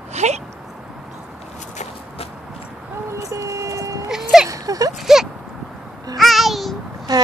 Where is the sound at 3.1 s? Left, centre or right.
Right.